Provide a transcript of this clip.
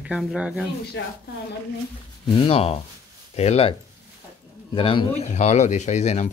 Nekem, drágám? Én is rád támadnék. Na, tényleg? De nem, hallod, és a izé nem.